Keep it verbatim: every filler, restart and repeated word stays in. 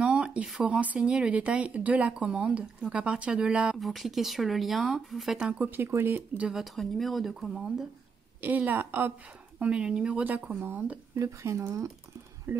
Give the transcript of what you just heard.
Il faut renseigner le détail de la commande. Donc à partir de là, vous cliquez sur le lien, vous faites un copier-coller de votre numéro de commande. Et là, hop, on met le numéro de la commande, le prénom, le